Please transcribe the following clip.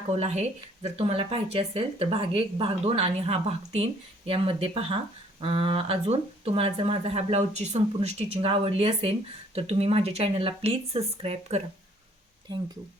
दाखवला आहे. जर तुम्हाला पाहिजे असेल तर भाग 1, भाग 2 आणि हा भाग 3 यामध्ये पहा. अजून तुम्हाला जर माझा ह्या ब्लाऊजची संपूर्ण स्टिचिंग आवडली असेल तर तुम्ही माझ्या चॅनलला प्लीज सबस्क्राईब करा. Thank you.